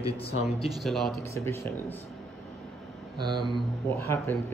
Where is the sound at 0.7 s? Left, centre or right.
Centre.